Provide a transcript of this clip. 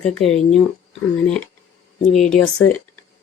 ഒക്കെ കഴിഞ്ഞു. അങ്ങനെ ഇനി വീഡിയോസ്.